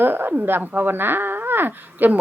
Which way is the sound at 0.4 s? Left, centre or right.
Right.